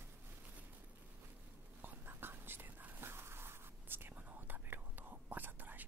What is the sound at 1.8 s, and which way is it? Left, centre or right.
Whispering, right.